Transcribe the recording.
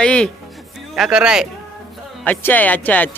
भाई क्या कर रहा है? अच्छा है, अच्छा है, अच्छा।